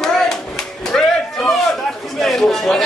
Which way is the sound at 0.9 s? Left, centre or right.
Centre.